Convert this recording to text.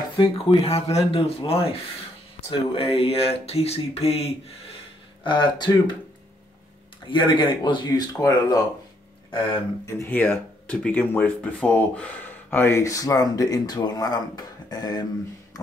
I think we have an end of life to a TCP tube. Yet again, it was used quite a lot in here to begin with before I slammed it into a lamp.